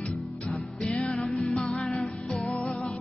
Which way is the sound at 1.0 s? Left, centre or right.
Centre.